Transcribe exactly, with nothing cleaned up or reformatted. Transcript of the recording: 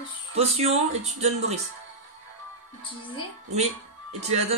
Potion et tu donnes Boris. Utiliser. Oui, et tu la donnes.